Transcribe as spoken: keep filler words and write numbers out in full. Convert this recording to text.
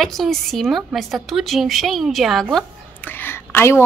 Aqui em cima, mas tá tudinho cheinho de água. Aí o